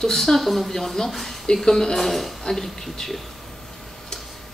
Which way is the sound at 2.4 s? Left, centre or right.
Centre.